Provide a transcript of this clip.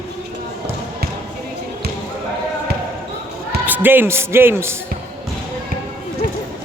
James, James.